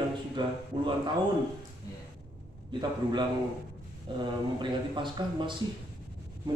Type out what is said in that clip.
Yang sudah puluhan tahun kita berulang memperingati Paskah masih.